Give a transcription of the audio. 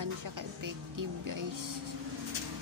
Ano siya ka-effective, guys.